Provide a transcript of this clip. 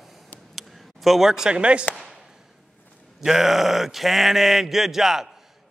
Footwork, second base. Yeah, cannon, good job.